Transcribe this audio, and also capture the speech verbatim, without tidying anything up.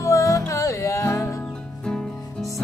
Hal yang.